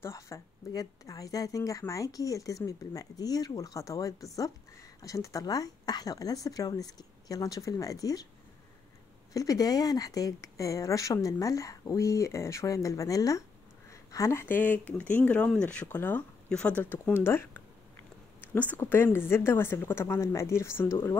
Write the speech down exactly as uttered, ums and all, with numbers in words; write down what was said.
تحفة بجد. عايزاها تنجح معاكي التزمي بالمقادير والخطوات بالظبط عشان تطلعي أحلى والذ brownies cake. يلا نشوف المقادير. في البداية هنحتاج رشة من الملح وشوية من الفانيلا. هنحتاج ميتين جرام من الشوكولاتة، يفضل تكون dark، نص كوباية من الزبدة، وهسيب لكم طبعا المقادير في صندوق الوصف.